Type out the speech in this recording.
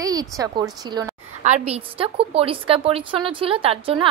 ইচ্ছা করছিল না। আর বিচটা খুব পরিষ্কার পরিচ্ছন্ন ছিল, তার জন্য।